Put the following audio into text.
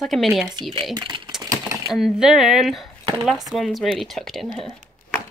Like a mini SUV. And then the last one's really tucked in here.